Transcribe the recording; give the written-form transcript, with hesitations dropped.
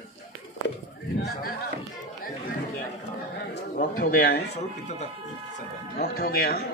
वक्त हो गया है, वक्त हो गया।